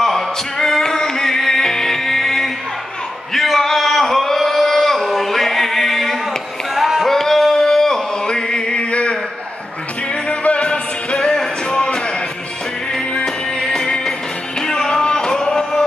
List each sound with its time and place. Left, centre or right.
0.0 s music: centre
3.3 s a sound: centre
7.1 s singing: centre; by 9.2 s left
10.2 s music: left; by 15.8 s centre